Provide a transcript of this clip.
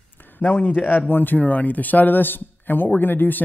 Now we need to add one tuner on either side of this, and what we're going to do